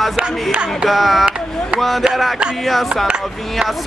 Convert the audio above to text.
Amigas. Quando era criança novinha.